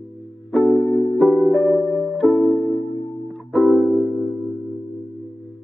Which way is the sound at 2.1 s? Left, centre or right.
Centre.